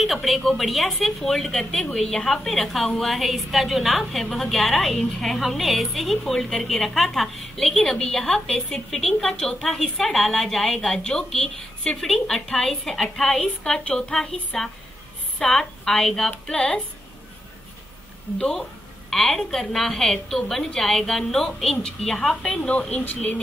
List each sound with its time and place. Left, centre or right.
0.0 s a woman's voice: centre
13.8 s a woman's voice: left
14.1 s a woman's voice: centre
18.4 s a woman's voice: centre
22.7 s a woman's voice: left